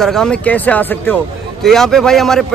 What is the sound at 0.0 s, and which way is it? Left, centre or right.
A man's voice, centre.